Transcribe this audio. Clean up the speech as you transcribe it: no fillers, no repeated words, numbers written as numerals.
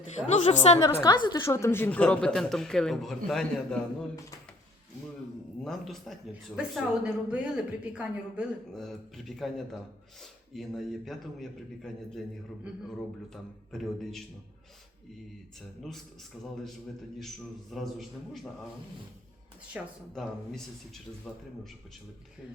Ну, вже все не розказуйте, що ви там жінку робите на тому килимі. Обгортання, да. Ну, нам достатньо цього всього. Ви сауни робили, припікання робили? Припікання, так. Да. І на Є5 я припікання для них Мгм. роблю там періодично. І це, ну, сказали ж ви тоді, що зразу ж не можна, а ну, З часом. да, місяців через 2-3 ми вже почали потихеньку.